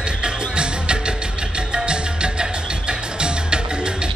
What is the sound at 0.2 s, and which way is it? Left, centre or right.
Music, right.